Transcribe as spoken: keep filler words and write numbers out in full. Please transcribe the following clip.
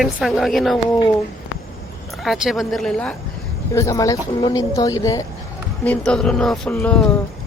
Friends, ಹಂಗಾಗಿ ನಾವು ಆಚೆ ಬಂದಿರಲಿಲ್ಲ. ಇವಾಗ ಮಳೆ ಫುಲ್ಲು ನಿಂತೋಗಿದೆ. ನಿಂತೋದ್ರೂ ಫುಲ್ಲು.